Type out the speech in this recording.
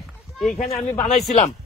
এইখানে আমি বানাইছিলাম।